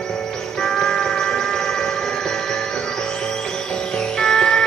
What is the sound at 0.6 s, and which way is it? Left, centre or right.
Music, centre.